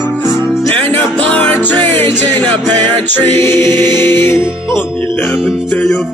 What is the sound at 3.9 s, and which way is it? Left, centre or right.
Music, left.